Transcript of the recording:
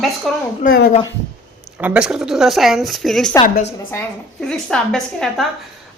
अभ्यास करून उठलो आहे बघा. अभ्यास करतो तुझा सायन्स, फिजिक्सचा अभ्यास केला, सायन्स फिजिक्सचा अभ्यास केला आता.